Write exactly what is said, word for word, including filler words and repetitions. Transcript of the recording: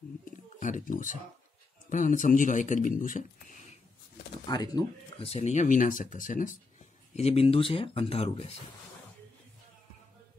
આ રીતનું હશે, બરાબર? અને સમજી લો આ એક જ બિંદુ છે, તો આ રીતનું હશે ને અહીંયા વિનાશક થશે ને એ જે બિંદુ છે અંધારું રહેશે.